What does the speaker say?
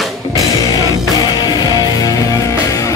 (no speech)